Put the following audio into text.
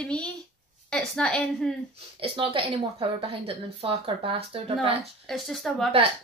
To me, it's not anything. It's not got any more power behind it than fuck or bastard or bitch. It's just a word. But